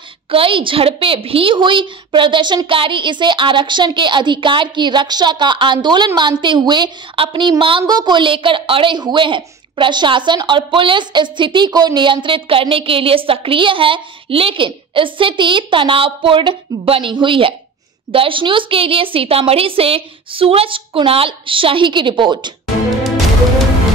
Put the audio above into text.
कई झड़पें भी हुई। प्रदर्शनकारी इसे आरक्षण के अधिकार की रक्षा का आंदोलन मानते हुए अपनी मांगों को लेकर अड़े हुए हैं। प्रशासन और पुलिस स्थिति को नियंत्रित करने के लिए सक्रिय है, लेकिन स्थिति तनावपूर्ण बनी हुई है। दर्श न्यूज के लिए सीतामढ़ी से सूरज कुणाल शाही की रिपोर्ट।